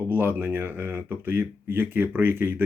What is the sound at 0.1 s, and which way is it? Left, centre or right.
Speech, right.